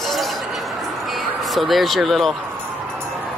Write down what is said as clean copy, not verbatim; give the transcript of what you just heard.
So there's your little